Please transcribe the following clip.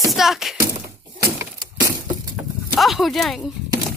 Stuck. Oh, dang.